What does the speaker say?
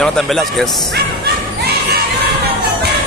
Jonathan Velázquez.